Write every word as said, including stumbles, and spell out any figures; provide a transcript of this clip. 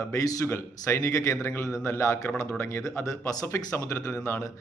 ബേസുകൾ, സൈനിക കേന്ദ്രങ്ങളിൽ നിന്നല്ല ആക്രമണം തുടങ്ങിയത്. അത് പസഫിക് സമുദ്രത്തിൽ നിന്നാണ്.